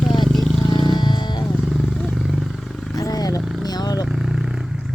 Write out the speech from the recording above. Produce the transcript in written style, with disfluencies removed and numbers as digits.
สวัสดีค่ะ อะไรอะลูกเหมียวอะลูก